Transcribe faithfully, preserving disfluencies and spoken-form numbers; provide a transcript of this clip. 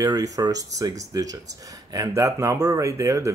Very first six digits. And that number right there, the